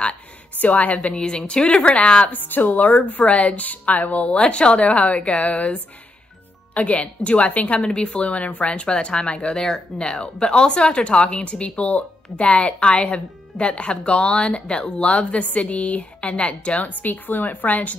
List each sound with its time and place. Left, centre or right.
0.6 s speech: left
0.9 s a woman's voice: left
2.3 s speech: left
7.8 s a woman's voice: left